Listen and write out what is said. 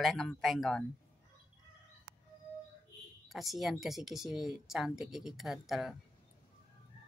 Oleh ngempeng kon. Kasihan guys, iki si cantik iki gatel.